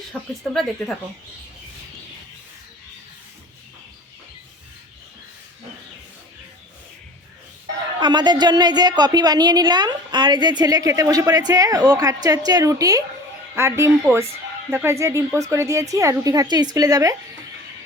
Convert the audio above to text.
সব কিছু তোমরা দেখতে থাকো। আমাদের জন্য এই যে কফি বানিয়ে নিলাম, আর এই যে ছেলে খেতে বসে পড়েছে, ও খাচ্ছে হচ্ছে রুটি আর ডিম পোস্ট। দেখো এই যে ডিম পোস্ট করে দিয়েছি আর রুটি খাচ্ছে, স্কুলে যাবে।